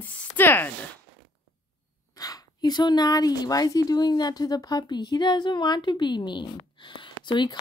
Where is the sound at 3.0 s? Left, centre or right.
Left.